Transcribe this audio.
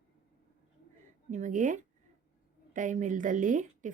ನಿಮಗೆ ಟೈಮ್ ಇಲ್ಲದಲ್ಲಿ.